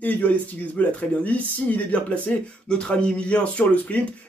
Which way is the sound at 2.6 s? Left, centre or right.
Centre.